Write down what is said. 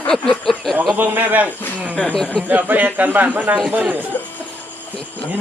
ออกก็เบิ่งแม่แบง แล้วไปเฮ็ดการบ้านมานั่งเบิ่งนี่